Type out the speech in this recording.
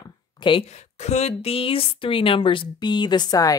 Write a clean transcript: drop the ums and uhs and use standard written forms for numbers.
Okay, could these three numbers be the size?